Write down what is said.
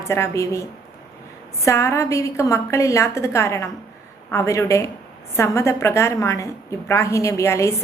ഹാജറ ബീവി. Sarah ബീവിക്ക് മക്കളില്ലാത്തത് കാരണം അവരുടെ സമ്മതപ്രകാരമാണ് ഇബ്രാഹിം നബി അലൈഹി.